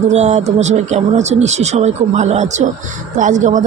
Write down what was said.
বন্ধুরা, তোমরা সবাই কেমন আছো? নিশ্চয়ই সবাই খুব ভালো আছো। তো আজকে আমাদের